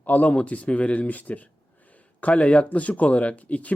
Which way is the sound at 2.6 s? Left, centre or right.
Left.